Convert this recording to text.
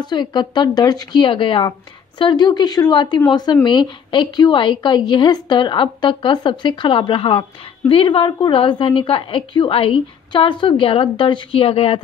471 दर्ज किया गया। सर्दियों के शुरुआती मौसम में AQI का यह स्तर अब तक का सबसे खराब रहा। वीरवार को राजधानी का AQI 411 दर्ज किया गया।